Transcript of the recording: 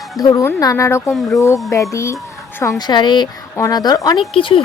ধরুন নানা রকম রোগ ব্যাধি, সংসারে অনাদর, অনেক কিছুই।